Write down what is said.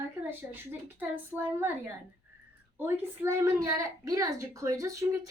Arkadaşlar, şurada iki tane slime var yani. O iki slime'ın yani birazcık koyacağız. Çünkü